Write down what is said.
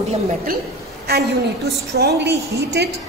Sodium metal, and you need to strongly heat it.